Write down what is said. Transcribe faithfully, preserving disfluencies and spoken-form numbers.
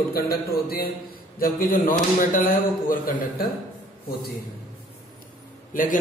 Good conductor होती है, जबकि जो नॉन मेटल है वो पुअर कंडक्टर होती है। लेकिन।